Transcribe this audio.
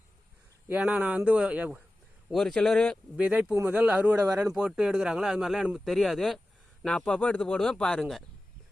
ஏன்னா நான் வந்து ஒரு சிலர் விதைப்பு முதல் அறுவடை வரேன்னு போட்டு எடுக்கிறாங்களோ, அது மாதிரிலாம் எனக்கு தெரியாது. நான் அப்பப்போ எடுத்து போடுவேன், பாருங்கள்.